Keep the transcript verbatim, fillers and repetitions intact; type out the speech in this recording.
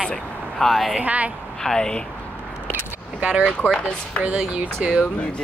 Hi. Say hi. Hi. I gotta record this for the YouTube.